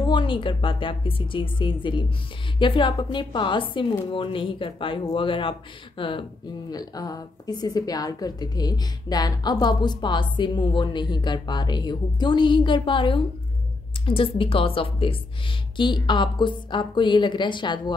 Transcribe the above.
On नहीं कर पाते आप किसी चीज़ से इजीली, या फिर आप अपने पास्ट से मूव ऑन नहीं कर पाए हो। अगर आप किसी से प्यार करते थे then अब आप उस पास्ट से मूव ऑन नहीं कर पा रहे हो। क्यों नहीं कर पा रहे हो? Just because of this कि आपको ये लग रहा है शायद वो।